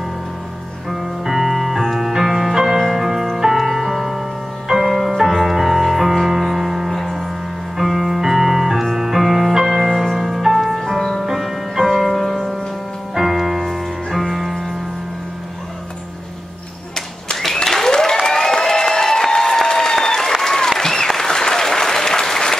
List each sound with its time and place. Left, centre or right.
0.8 s music: centre
13.1 s music: centre
17.6 s applause: centre